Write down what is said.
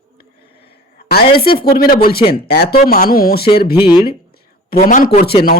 ISF কর্মীরা বলছেন, এত মানুষের ভিড় প্রমাণ করছে।